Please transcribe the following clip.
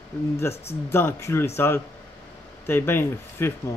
Une d'enculé sale. T'es bien fif, mon.